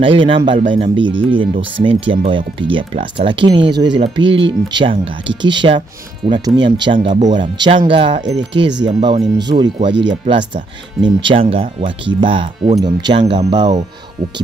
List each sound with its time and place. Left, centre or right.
0.0 s speech: right